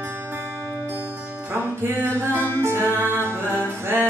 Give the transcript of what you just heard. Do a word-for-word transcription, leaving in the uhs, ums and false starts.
From Kiln to Aberfan.